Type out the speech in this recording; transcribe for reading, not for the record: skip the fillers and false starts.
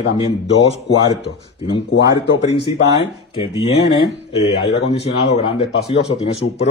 También dos cuartos. Tiene un cuarto principal que tiene aire acondicionado grande, espacioso, tiene su propio.